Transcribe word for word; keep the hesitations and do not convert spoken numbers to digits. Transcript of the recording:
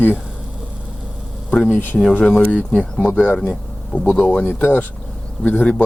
Приміщення вже новітні, модерні, побудовані теж відгрібають.